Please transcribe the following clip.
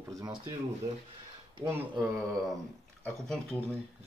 Продемонстрирую, да. Он акупунктурный.